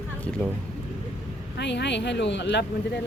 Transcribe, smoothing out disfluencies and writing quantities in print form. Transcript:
กิโล ให้ลงแล้วมันจะได้